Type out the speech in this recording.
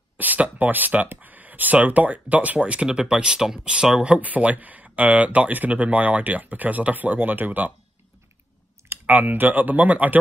Step by step. So that's what it's going to be based on. So hopefully that is going to be my idea, because I definitely want to do that. And at the moment, I don't